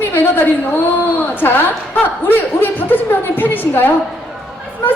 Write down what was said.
매너 달인. 자, 우리 박해준 배우님 팬이신가요?